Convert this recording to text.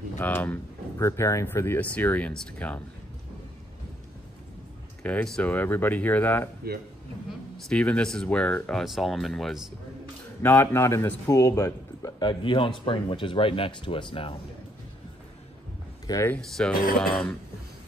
Preparing for the Assyrians to come. Okay, so everybody hear that? Yeah. Stephen, this is where Solomon was, not in this pool, but at Gihon Spring, which is right next to us now. Okay, so.